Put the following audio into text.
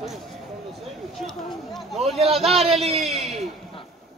Non gliela dare lì!